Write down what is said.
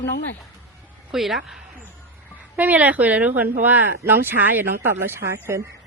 น้องหน่อย คุยละ ไม่มีอะไรคุยเลยทุกคน เพราะว่าน้องช้าอยู่น้องตอบเราช้าเกิน